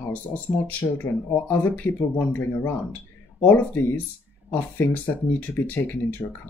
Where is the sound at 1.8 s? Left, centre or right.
Left.